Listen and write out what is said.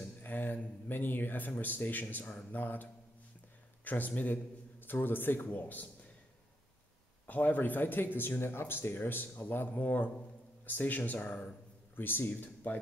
And many FM stations are not transmitted through the thick walls. However, if I take this unit upstairs, a lot more stations are received by